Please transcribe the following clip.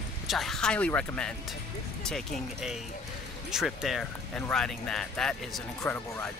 Which I highly recommend taking a trip there and riding that. That is an incredible ride.